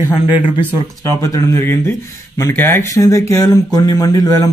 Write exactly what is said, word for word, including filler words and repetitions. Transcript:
Hundred rupees వరకు stop అవుతడం జరిగింది. మనకి యాక్షన్ అయితే కేవలం కొన్ని మండీలు వేలం.